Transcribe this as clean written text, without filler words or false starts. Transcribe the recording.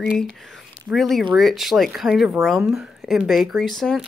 Really rich, like kind of rum and bakery scent.